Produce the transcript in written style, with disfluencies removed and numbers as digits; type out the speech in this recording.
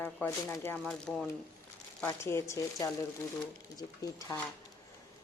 কদিন আগে আমার বোন পাঠিয়েছে চালের গুঁড়ো, যে পিঠা।